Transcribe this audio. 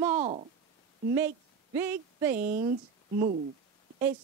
Small makes big things move. A